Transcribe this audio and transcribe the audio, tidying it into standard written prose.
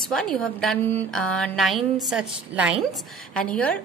One you have done 9 such lines, and here